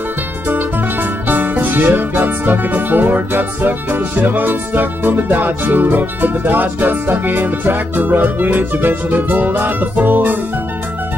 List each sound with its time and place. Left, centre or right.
1.2 s music: right